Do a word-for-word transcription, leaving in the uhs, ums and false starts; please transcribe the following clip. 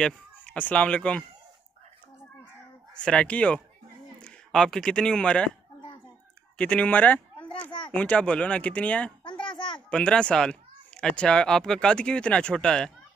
अस्सलाम वालेकुम। सराइकी हो? आपकी कितनी उम्र है? कितनी उम्र है? ऊंचा बोलो ना, कितनी है? पंद्रह साल। पंद्रह साल। अच्छा, आपका कद क्यों इतना छोटा है?